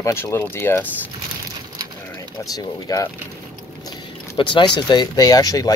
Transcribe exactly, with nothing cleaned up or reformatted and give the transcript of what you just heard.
A bunch of little D S. All right, let's see what we got. What's nice is they, they actually like.